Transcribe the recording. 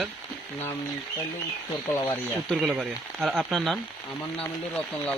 নাম হলো উত্তর কলাবাড়িয়া। উত্তর কলাবাড়িয়া। আর আপনার নাম? আমার নাম হলো রতনলাল।